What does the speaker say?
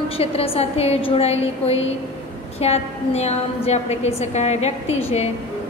ક્ષેત્ર સાથે જોડાયેલી કોઈ ખ્યાતનામ જે આપણે કહી શકાય વ્યક્તિ છે.